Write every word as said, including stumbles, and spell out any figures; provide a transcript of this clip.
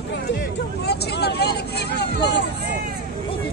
Watching the.